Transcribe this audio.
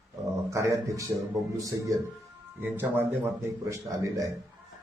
कार्याध्यक्ष बबलू सय्यद यांच्या माध्यमातून एक प्रश्न आलेला आहे.